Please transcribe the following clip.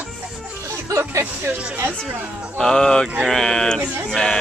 Ezra. Oh, Grant, man.